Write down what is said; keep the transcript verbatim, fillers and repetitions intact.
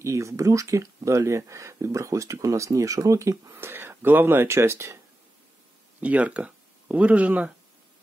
И в брюшке. Далее виброхвостик у нас не широкий. Головная часть ярко выражена.